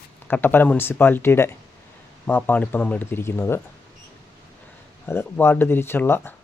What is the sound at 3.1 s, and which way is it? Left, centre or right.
Speech, left.